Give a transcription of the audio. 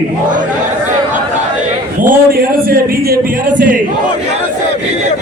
மோடி அரசே, பிஜேபி அரசே.